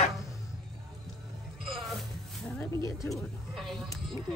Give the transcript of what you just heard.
Now let me get to it.